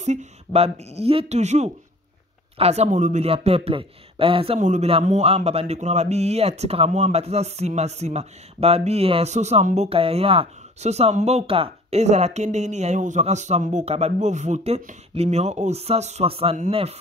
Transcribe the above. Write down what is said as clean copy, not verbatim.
Ye toujours aza molobeli ya peuple, aza molobeli ya Moamba. Bandeko na babi ye atikaka Moamba te, aza nsima nsima. Babi soso ya mboka yaya, soso ya mboka ezalaki ndenge nini yaya, ozwaka soso ya mboka. Babi bovote numéro oyo 169.